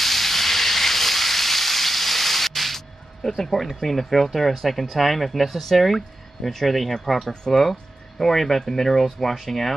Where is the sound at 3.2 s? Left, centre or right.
Centre.